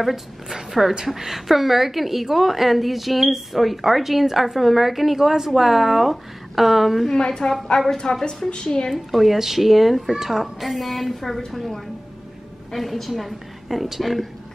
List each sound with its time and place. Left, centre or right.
0.0 s a woman's voice: centre
7.2 s a woman's voice: centre
8.9 s a woman's voice: centre